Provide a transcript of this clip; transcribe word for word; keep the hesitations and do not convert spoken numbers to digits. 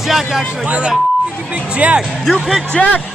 Jack, actually. Why the f did you pick Jack? You picked Jack!